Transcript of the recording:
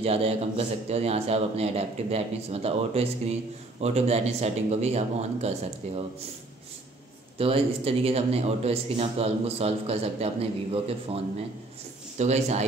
ज़्यादा या कम कर सकते हो। और यहाँ से आप अपने अडेप्टिव ब्राइटनेस मतलब auto screen auto brightness setting को भी आप ऑन कर सकते हो। तो इस तरीके से अपने ऑटो स्क्रीन आप प्रॉब्लम को सॉल्व कर सकते हैं अपने वीवो के फ़ोन में। तो गाइस I.